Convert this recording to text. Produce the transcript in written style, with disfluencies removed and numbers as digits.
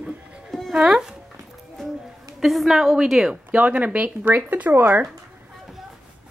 Huh? This is not what we do. Y'all are gonna break the drawer.